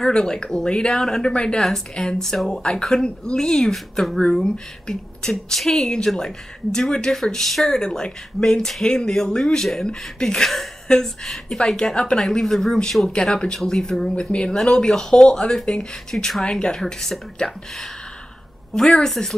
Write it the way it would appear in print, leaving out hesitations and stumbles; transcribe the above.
Her to like lay down under my desk, and so I couldn't leave the room to change and like do a different shirt and like maintain the illusion, because if I get up and I leave the room, she'll get up and she'll leave the room with me, and then it'll be a whole other thing to try and get her to sit back down. Where is this